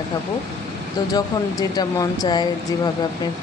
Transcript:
দেখাবো। তো যখন যেটা মন চায়, যেভাবে আপনি।